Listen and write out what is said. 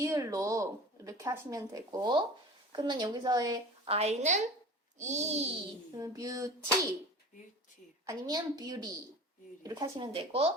리을로 이렇게 하시면 되고, 그러면 여기서의 I는 E, beauty Beauty. 아니면 beauty Beauty. 이렇게 하시면 되고.